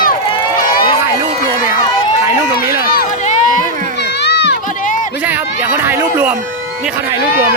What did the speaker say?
นี่ถ่ายรูปรวมเลยครับ ถ่ายรูปตรงนี้เลย ไม่ใช่ครับ เดี๋ยวเขาถ่ายรูปรวม นี่เขาถ่ายรูปรวม.